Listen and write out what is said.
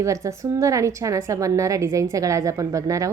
वरचा सुंदर आणि छान असा बनणारा डिझाईनचा गळा आज आपण बघणार आहोत.